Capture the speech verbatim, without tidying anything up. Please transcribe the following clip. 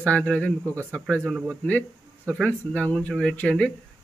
సాయంత్రం అయితే మీకు ఒక సర్ప్రైజ్ ఉండబోతుంది. సో ఫ్రెండ్స్, దాని గురించి వెయిట్ చేయండి.